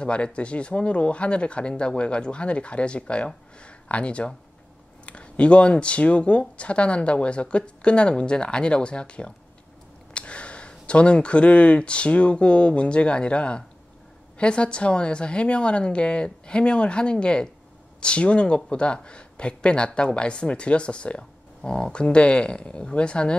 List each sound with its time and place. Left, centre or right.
0.0 s speech: left